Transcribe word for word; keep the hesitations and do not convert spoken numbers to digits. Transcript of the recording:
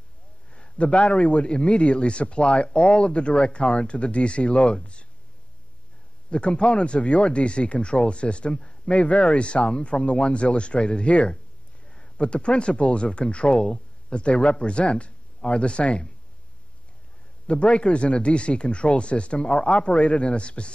The battery would immediately supply all of the direct current to the D C loads. The components of your D C control system may vary some from the ones illustrated here, but the principles of control that they represent are the same. The breakers in a D C control system are operated in a specific